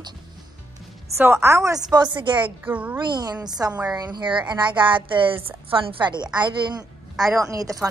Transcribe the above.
So I was supposed to get green somewhere in here, and I got this funfetti. I don't need the